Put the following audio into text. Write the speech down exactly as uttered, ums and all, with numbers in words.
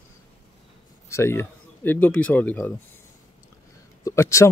सही है, एक दो पीस और दिखा दो। तो अच्छा।